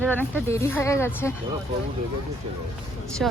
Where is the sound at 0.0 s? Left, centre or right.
Centre.